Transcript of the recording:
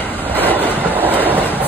(no speech)